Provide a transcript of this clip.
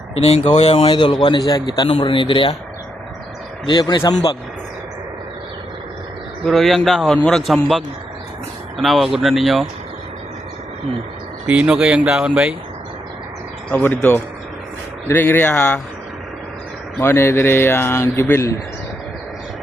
Kini yung kahoya, mga idol, kuan ni siya gitanom rin ni diri ah. Dili pa ni sambag. Pero iyang dahon murag sambag. Tanawa gud na ninyo. Pino kay ang dahon bay. Abo dito. Dire area ha. Mao ni dire ang jubil.